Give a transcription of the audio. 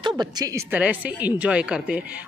तो बच्चे इस तरह से इंजॉय करते हैं।